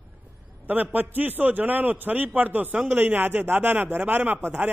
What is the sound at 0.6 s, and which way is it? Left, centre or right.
A man's voice, right.